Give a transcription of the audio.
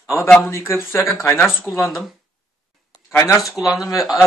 Ama ben bunu yıkayıp süslerken kaynar su kullandım. Kaynar su kullandım ve